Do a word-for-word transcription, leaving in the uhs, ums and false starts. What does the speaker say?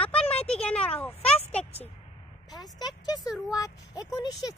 आपण माहिती घेणार आहोत फॅस्टॅगची. फॅस्टॅगची सुरुवात एकोणीसशे.